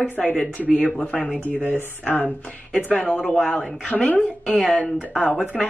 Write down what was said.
Excited to be able to finally do this. It's been a little while in coming, and what's gonna